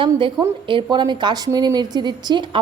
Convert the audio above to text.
দেখুন, এরপর আমি কাশ্মীরি মির্চি দিচ্ছি।